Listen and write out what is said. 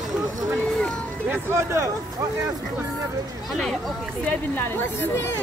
Xale yi seven laa leen.